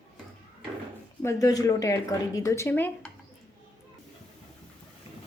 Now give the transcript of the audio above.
બધો જ લોટ એડ કરી દીધો છે મેં.